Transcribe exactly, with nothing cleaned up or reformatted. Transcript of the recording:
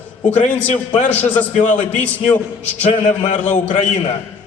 Українці вперше заспівали пісню «Ще не вмерла Україна».